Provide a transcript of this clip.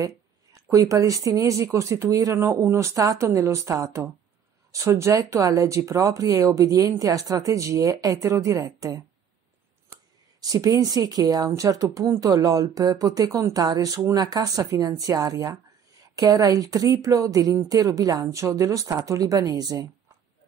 Quei palestinesi costituirono uno Stato nello Stato, soggetto a leggi proprie e obbediente a strategie eterodirette. Si pensi che a un certo punto l'OLP poté contare su una cassa finanziaria che era il triplo dell'intero bilancio dello Stato libanese.